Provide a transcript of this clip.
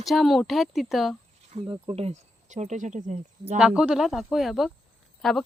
अच्छा, मोठ्या आहेत तिथं. बघ कुठे, छोटे छोटेच आहेत. दाखव तुला, दाखव. या बघ, हा बघ.